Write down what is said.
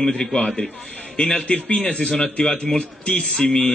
Km quadri. In Altirpinia si sono attivati moltissimi